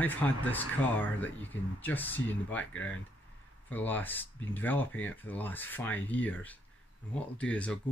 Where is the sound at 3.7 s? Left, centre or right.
Centre.